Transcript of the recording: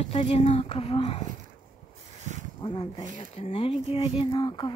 Одинаково. Он отдает энергию одинаково.